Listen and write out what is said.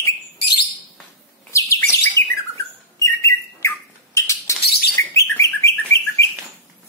(no speech)